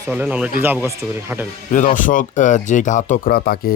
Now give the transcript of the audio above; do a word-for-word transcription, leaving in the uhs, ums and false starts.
চলেন আমরা একটু যাবো, কষ্ট করে হাঁটেন। প্রিয় দর্শক, আহ, যে ঘাতকরা তাকে।